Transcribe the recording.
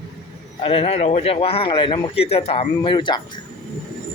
อะไรนะเราเรียกว่าห้างอะไรนะเมื่อกี้ถ้าถามไม่รู้จัก